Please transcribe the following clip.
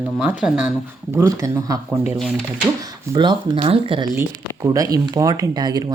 ಮಾತ್ರ ನಾನು ಗುರುತನ್ನು ಹಾಕ್ಕೊಂಡಿರುವಂಥದ್ದು. ಬ್ಲಾಕ್ 4ರಲ್ಲಿ ಕೂಡ ಇಂಪಾರ್ಟೆಂಟ್ ಆಗಿರುವ.